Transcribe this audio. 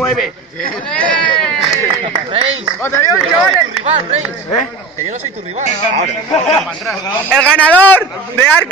9. Reis, yo no soy tu rival, Reis. ¿Eh? Que yo no soy tu rival. Ahora. El ganador de Arco.